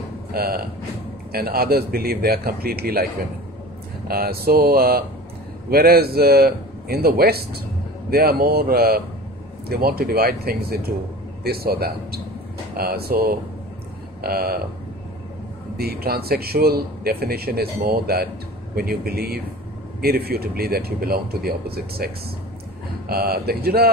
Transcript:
And others believe they are completely like women. Whereas in the West, they are more, they want to divide things into this or that. So the transsexual definition is more that when you believe irrefutably that you belong to the opposite sex. The Hijra